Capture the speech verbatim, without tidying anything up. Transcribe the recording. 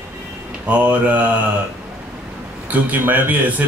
और आ, क्योंकि मैं भी ऐसे।